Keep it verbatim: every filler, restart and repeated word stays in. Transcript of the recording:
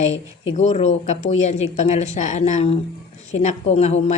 Siguro kapuyan sig pangalsaan ng sinako nga humay.